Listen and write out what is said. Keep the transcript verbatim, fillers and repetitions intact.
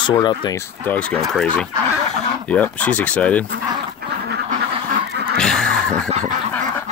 Sort out things. Dog's going crazy. Yep, she's excited.